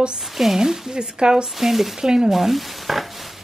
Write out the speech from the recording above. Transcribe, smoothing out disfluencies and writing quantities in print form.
Skin. This is cow skin, the clean one.